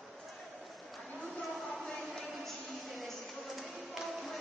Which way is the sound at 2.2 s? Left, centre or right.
Centre.